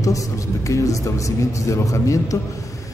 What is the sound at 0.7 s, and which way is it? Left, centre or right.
A man's voice, left.